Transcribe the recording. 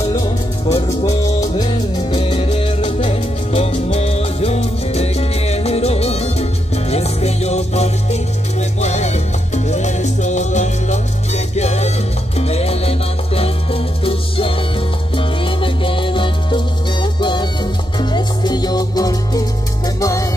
Por poder quererte como yo te quiero. Y es que yo por ti me muero, eres todo lo que quiero. Me levanto ante tus sueños y me quedo en tu recuerdo. Es que yo por ti me muero.